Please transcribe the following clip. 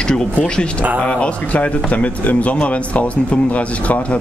Styroporschicht ausgekleidet, damit im Sommer, wenn es draußen 35 Grad hat,